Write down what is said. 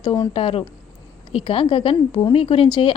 ఉంటారు. ఇక గగన్ భూమి గురించి.